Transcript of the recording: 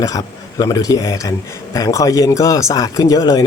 นะครับ เรามาดูที่แอร์กัน แผงคอยล์เย็นก็สะอาดขึ้นเยอะเลย